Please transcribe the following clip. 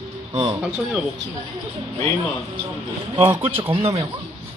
어. 반찬이나 먹지 뭐. 메인만 치면 돼. 아, 고추 겁나 매워.